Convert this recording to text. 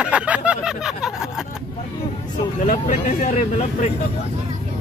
So, nalaprek na si Arif, nalaprek.